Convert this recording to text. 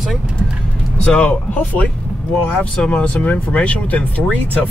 So hopefully we'll have some information within 3 to